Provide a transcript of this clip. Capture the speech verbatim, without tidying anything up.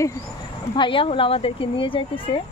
ভাইয়া হলো আমাদেরকে নিয়ে যাইতেছে।